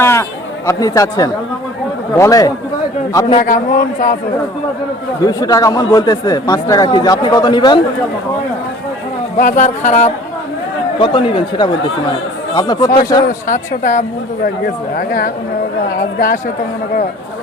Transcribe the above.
আপনি চাচ্ছেন বলে আপনি টাকা মন আছে। 200 টাকা মন বলতেছে, 5 টাকা কেজি। আপনি কত নেবেন? বাজার খারাপ। কত নেবেন সেটা বলতেছি, মানে আপনার প্রত্যাশা? 600-700 টাকা মন তো গেছে আগে, এখন আজকে আসে তো মনে করো।